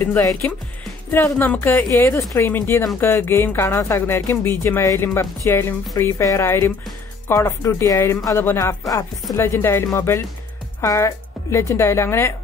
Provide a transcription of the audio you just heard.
വരുന്നതായിരിക്കും. ഇതിനകത്ത് നമുക്ക് ഏത് സ്ട്രീമിന്റെയും നമുക്ക് ഗെയിം കാണാൻ സാധിക്കുന്നതായിരിക്കും. BGM ആയാലും PUBG ആയാലും ഫ്രീ ഫയർ ആയാലും call of duty ആയാലും അതുപോലെ അപെക്സ് ലെജൻഡ് ആയാലും മൊബൈൽ ലെജൻഡ് ആയാലും അങ്ങനെ.